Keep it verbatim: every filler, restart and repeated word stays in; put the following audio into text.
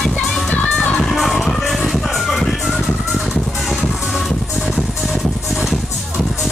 他是一号黄杯竞赛冠军。